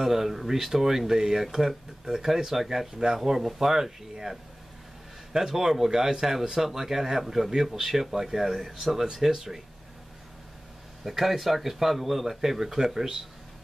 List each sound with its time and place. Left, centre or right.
0.0 s speech: centre
11.1 s speech: centre